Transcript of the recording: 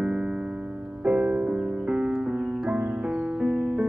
(no speech)